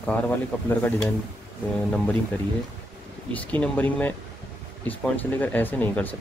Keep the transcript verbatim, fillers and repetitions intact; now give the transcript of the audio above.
Car वाले coupler का design numbering करी है, तो इसकी नंबरिंग मैं इस पॉइंट से लेकर ऐसे नहीं कर सकता।